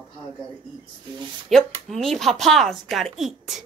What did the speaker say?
Papa gotta eat still. Yep, me papa's gotta eat.